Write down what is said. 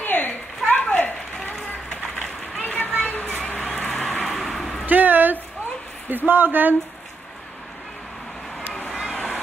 Tschüss. Bis morgen.